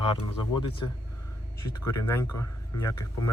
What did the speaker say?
Гарно заводиться, чітко, рівненько, ніяких помилок.